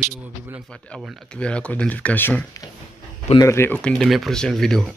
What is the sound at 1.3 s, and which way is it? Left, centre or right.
Speech, centre.